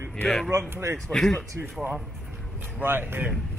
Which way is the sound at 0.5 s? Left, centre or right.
Right.